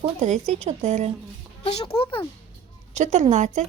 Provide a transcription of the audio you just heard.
По 34. Може, купимо? 14.